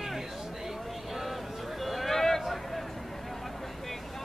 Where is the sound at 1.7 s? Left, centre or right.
Centre.